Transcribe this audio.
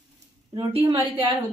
रोटी हमारी तैयार हो।